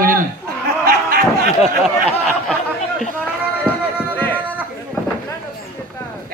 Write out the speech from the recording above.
Hin.